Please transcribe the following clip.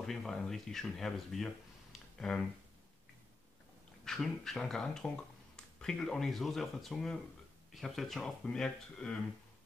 Auf jeden Fall ein richtig schön herbes Bier. Schön schlanker Antrunk, prickelt auch nicht so sehr auf der Zunge. Ich habe es jetzt schon oft bemerkt,